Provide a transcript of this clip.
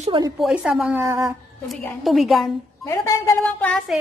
Usually po ay sa mga Tubigan. Tubigan. Meron tayong dalawang klase.